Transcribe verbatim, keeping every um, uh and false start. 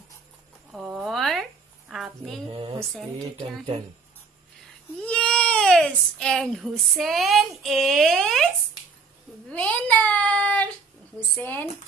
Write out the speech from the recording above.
और आपने हुसैन के क्या है? Yes, and Hussain is winner. Hussain.